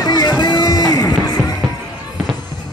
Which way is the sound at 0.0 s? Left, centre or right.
Left.